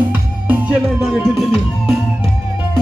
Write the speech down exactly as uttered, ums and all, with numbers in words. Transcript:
Kela nang titili.